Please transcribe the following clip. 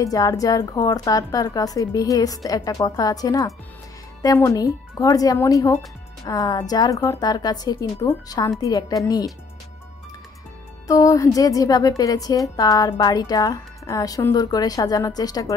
যার যার ঘর তার তার কাছে বেহেশত, একটা কথা আছে না, তেমনই ঘর যেমনই হোক, যার ঘর তার কাছে কিন্তু শান্তির একটা নীড়। তো যে যেভাবে পেরেছে তার বাড়িটা সুন্দর করে সাজানোর চেষ্টা।